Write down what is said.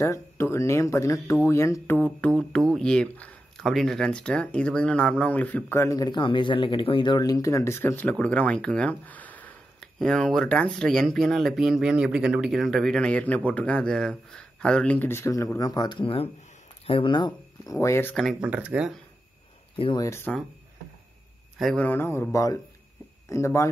Two name பார்த்தீங்கன்னா 2N222A அப்படின்ற transistor. இது பார்த்தீங்கன்னா நார்மலாக உங்களுக்கு ஃப்ளிப்கார்ட்லேயும் கிடைக்கும், அமேசான்லேயும் கிடைக்கும். இதோட லிங்க் நான் டிஸ்கிரிப்ஷனில் கொடுக்குறேன், வாங்கிக்கோங்க. ஒரு டிரான்சிஸ்டர் NPN இல்லை PNPN எப்படி கண்டுபிடிக்கிறன்ற வீடியோ நான் ஏற்கனவே போட்டிருக்கேன். அதோட லிங்க் டிஸ்கிரிப்ஷனில் கொடுக்குறேன், பார்த்துக்கோங்க. அதுக்கப்புறம் ஒயர்ஸ் கனெக்ட் பண்ணுறதுக்கு இதுவும் ஒயர்ஸ் தான். அதுக்கப்புறம் ஒரு பால், இந்த பால்.